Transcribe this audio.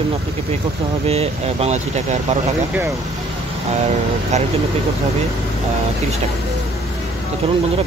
জন্য আপনাকে পে করতে হবে বাংলাদেশি টাকার 12 টাকা, আর কারের জন্য পে করতে হবে 30 টাকা। তো চলুন বন্ধুরা।